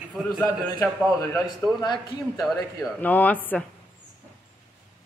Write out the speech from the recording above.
Foram usados durante a pausa. Já estou na quinta, olha aqui, ó. Nossa.